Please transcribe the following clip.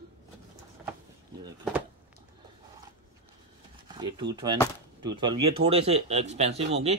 ये देखें, ये 210, 212, ये थोड़े से एक्सपेंसिव होंगे।